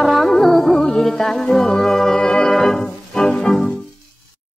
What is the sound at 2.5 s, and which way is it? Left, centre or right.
Organ, centre.